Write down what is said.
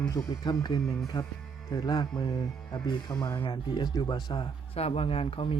สุขอีกค่ำคืนหนึ่งครับ เธอลากมืออาบีเข้ามางาน PSU Bazaar ทราบว่างานเขามี